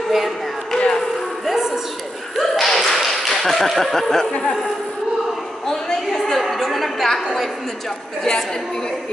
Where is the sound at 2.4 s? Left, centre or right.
Centre.